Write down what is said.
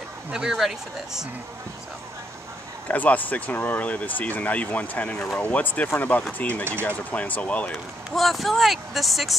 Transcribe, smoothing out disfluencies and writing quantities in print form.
that we were ready for this. So. You guys lost 6 in a row earlier this season. Now you've won 10 in a row. What's different about the team that you guys are playing so well lately? Well, I feel like the 6